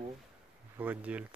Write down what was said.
Владельца.